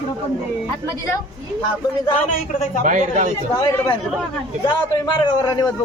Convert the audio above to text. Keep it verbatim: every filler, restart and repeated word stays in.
आतमध्ये जाऊ. हा, तुम्ही जा. बाहेर जायचं. जावा इकडे बाहेर कुठं. जा तुम्ही मार्गावर निवत.